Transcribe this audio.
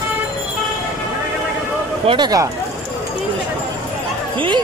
কয় টাকা? কি?